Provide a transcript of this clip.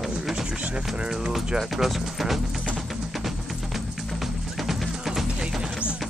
Rooster sniffing her little Jack Russell friend. Okay, guys.